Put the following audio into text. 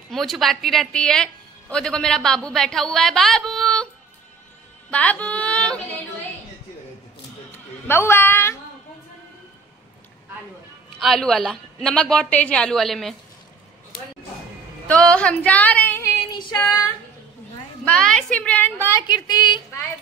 मुंह छुपाती रहती है। वो देखो मेरा बाबू बैठा हुआ है। बाबू बाबू बउआ, आलू वाला नमक बहुत तेज है आलू वाले में। तो हम जा रहे हैं निशा, बाय सिमरन, बाय कीर्ति।